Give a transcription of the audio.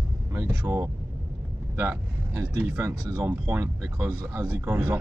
Make sure that his defense is on point, because as he grows up